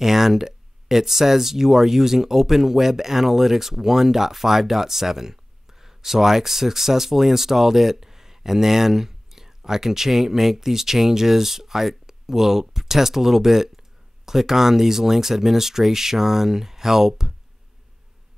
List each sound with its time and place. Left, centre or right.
0.0 s speech: centre